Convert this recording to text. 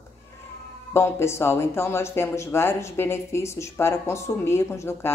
Bom, pessoal, então nós temos vários benefícios para consumirmos, no caso.